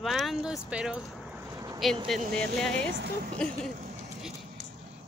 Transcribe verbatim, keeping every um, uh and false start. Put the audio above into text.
Espero entenderle a esto.